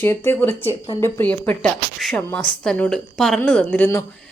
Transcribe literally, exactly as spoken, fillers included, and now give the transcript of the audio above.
വിഷയത്തെക്കുറിച്ച് തന്റെ പ്രിയപ്പെട്ട ഷമ്മാസ് തന്നോട് പറഞ്ഞു തന്നിരുന്നു.